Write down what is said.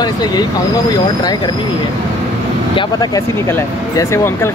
इसलिए यही खाऊंगा, कोई और ट्राई करनी नहीं है। क्या पता कैसी निकला है। जैसे वो अंकल।